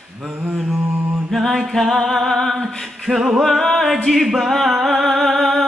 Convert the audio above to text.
Menunaikan kewajiban.